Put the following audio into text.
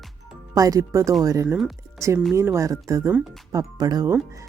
പരിപ്പ് തോരനും ചെമ്മീൻ വറുത്തതും പപ്പടവും.